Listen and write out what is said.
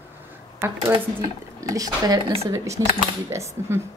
Aktuell sind die Lichtverhältnisse wirklich nicht mehr die besten.